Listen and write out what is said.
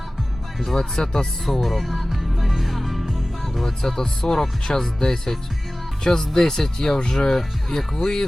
20:40. 20:40, час 10. Час 10 я вже як виїхав.